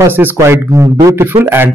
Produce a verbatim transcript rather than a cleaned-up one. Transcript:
Is quite beautiful and.